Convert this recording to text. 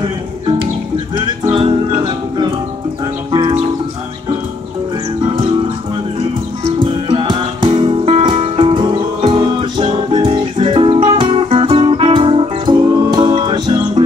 De l'étoile à la concorde, un orchestre avec les oiseaux du point du jour de l'amour. Aux Champs-Élysées, aux Champs.